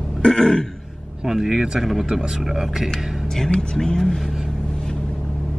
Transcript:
Cuando llegue, saca la bote de basura. Ok. Damn it, man.